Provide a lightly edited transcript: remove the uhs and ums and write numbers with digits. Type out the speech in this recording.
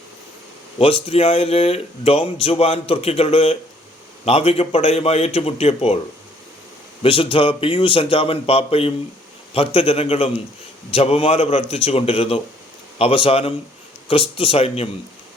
ഓസ്ട്രിയയിലെ dome Juan തുർക്കികളുടെ നാവികപ്പടയുമായി ഏറ്റുമുട്ടിയപ്പോൾ വിശുദ്ധ Pius അഞ്ചാമൻ പാപ്പയും ഭക്തജനങ്ങളും ജപമാല പ്രാർത്ഥിച്ചു കൊണ്ടിരുന്നു. അവസാനം ക്രിസ്തു സൈന്യം